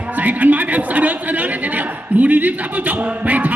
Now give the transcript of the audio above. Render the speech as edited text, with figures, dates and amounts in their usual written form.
ใส่กันมาแบบเสดอเสดอเลยทีเดียว ดูดีๆ ท่านผู้ชม ไม่ธรร